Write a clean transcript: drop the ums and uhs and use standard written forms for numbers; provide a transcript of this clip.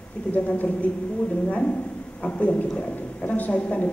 Kita jangan tertipu dengan apa yang kita ada. Kadang syaitan dia